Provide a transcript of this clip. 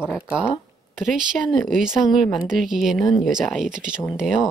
뭐랄까 드레시한 의상을 만들기에는 여자아이들이 좋은데요.